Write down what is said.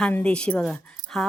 खानदेशी बघा हा.